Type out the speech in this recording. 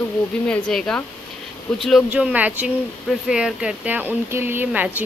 तो वो भी मिल जाएगा। कुछ लोग जो मैचिंग प्रेफर करते हैं उनके लिए मैचिंग।